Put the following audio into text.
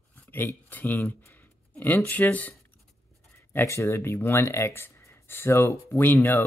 18 inches. Actually, that'd be 1x. So we know